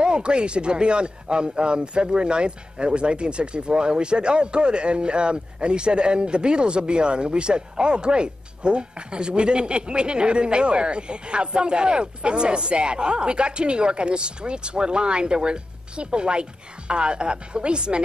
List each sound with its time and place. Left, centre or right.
0.0 s speech: right